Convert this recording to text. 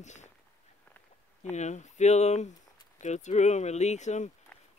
You know, feel them, go through them, release them.